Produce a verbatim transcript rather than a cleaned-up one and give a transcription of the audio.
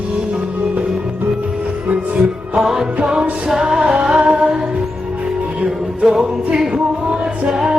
มันจุดอ่อนของฉัน อยู่ตรงที่หัวใจ